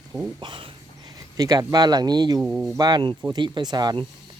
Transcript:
โอ้ พิกัดบ้านหลังนี้อยู่บ้านโพธิไพศาล